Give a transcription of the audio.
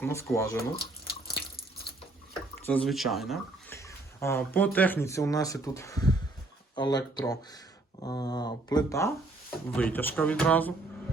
На скважину. Це звичайно. По техніці у нас є тут електроплита, витяжка відразу.